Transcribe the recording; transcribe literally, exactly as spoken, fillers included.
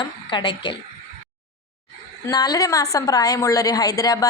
കടയ്ക്കൽ. നാലര മാസം പ്രായമുള്ളൊരു ഹൈദരാബാദ്.